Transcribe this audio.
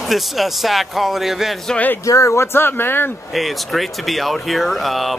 This SAAC holiday event. So, hey, Gary, what's up, man? Hey, it's great to be out here.